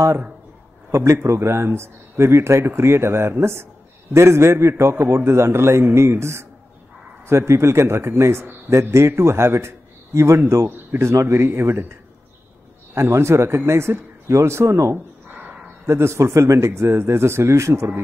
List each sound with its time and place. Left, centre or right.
0.9 s a man's voice: right
12.9 s a man's voice: right
16.5 s a man's voice: right